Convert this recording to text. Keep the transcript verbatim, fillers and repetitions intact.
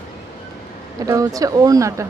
এটা হচ্ছে ওড়নাটা।